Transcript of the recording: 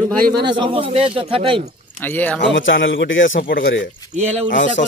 ଭାଇମାନେ ସମସ୍ତେ ଯଥା ଟାଇମ୍। ଇଏ ଆମ ଚ୍ୟାନେଲକୁ ଟିକେ ସପୋର୍ଟ କରିବେ। ଇଏ ହେଲା ଓଡ଼ିଶା।